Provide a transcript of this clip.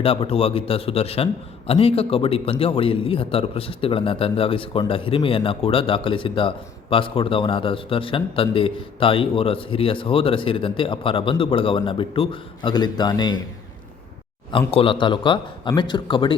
ಕ್ರೀಡಾಪಟುವಾಗಿದ್ದ ಸುದರ್ಶನ್ ಅನೇಕ ಕಬಡ್ಡಿ ಪಂದ್ಯಾವಳಿಯಲ್ಲಿ ಹತ್ತಾರು ಪ್ರಶಸ್ತಿಗಳನ್ನು ತನ್ನದಾಗಿಸಿಕೊಂಡ ಹಿರಿಮೆಯನ್ನು ಕೂಡ ದಾಖಲಿಸಿದ್ದ. ಬಾಸ್ಕೋಡ್ದವನಾದ ಸುದರ್ಶನ್ ತಂದೆ, ತಾಯಿ, ಓರ್ವ ಹಿರಿಯ ಸಹೋದರ ಸೇರಿದಂತೆ ಅಪಾರ ಬಂಧು ಬಳಗವನ್ನು ಬಿಟ್ಟು ಅಗಲಿದ್ದಾನೆ. ಅಂಕೋಲಾ ತಾಲೂಕಾ ಅಮೆಚೂರ್ ಕಬಡ್ಡಿ.